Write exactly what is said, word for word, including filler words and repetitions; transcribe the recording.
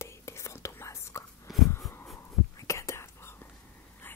Des, des fantomas, quoi. Un cadavre. Ouais.